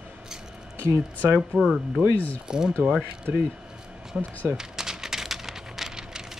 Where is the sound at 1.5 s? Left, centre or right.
Right.